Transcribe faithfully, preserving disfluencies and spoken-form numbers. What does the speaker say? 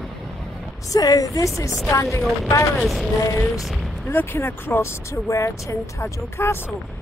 So this is standing on Barrow's Nose, looking across to where Tintagel Castle.